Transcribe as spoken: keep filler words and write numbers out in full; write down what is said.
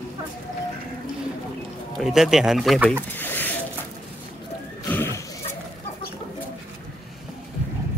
इधर ध्यान दे भाई।